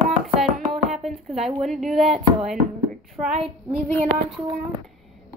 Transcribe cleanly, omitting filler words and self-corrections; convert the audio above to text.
Long, because I don't know what happens, because I wouldn't do that, so I never tried leaving it on too long.